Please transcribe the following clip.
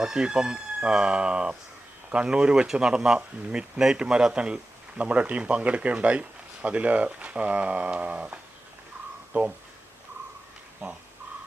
ബാക്കി ഇപ്പം കണ്ണൂർ വെച്ച് നടന്ന മിഡ് നൈറ്റ് മാരാത്തണിൽ നമ്മുടെ ടീം പങ്കെടുക്കുകയുണ്ടായി. അതിൽ ടോം.